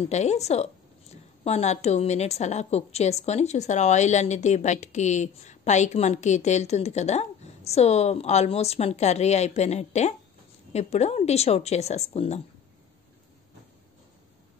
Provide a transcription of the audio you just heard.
ఉంటాయి. So 1 or 2 minutes అలా cook చేసుకొని చూసారా ఆయిల్ అనేది బయటికి పైకి మనకి తేలుతుంది కదా. సో ఆల్మోస్ట్ మన కర్రీ అయిపోయినట్టే. ఇప్పుడు డిష్ అవుట్ చేసేసుకుందాం.